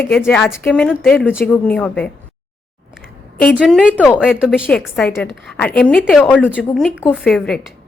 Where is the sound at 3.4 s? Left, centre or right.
Centre.